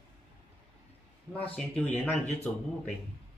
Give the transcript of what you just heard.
那嫌丢人，那你就走路呗。